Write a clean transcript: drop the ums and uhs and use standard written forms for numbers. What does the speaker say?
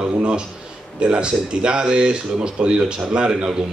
Algunos de las entidades, lo hemos podido charlar en algún